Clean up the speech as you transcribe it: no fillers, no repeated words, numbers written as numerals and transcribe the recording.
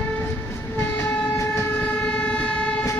(no speech)